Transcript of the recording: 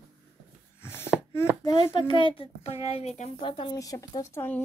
Давай пока этот проверим, потом еще, потому что он.